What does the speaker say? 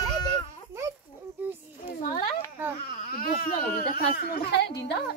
ساره؟ گفت نمودی ده تصمیم بخرین دیندا.